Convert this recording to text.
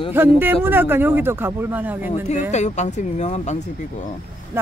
현대문학관 여기도 가볼만 하겠는데. 태극다 요 빵집 유명한 빵집이고.